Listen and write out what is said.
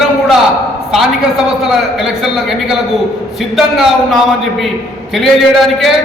కూడా స్థానిక సంస్థల ఎలక్షన్ల ఎన్నికలకు సిద్ధంగా ఉన్నామని చెప్పి తెలియజేయడానికే.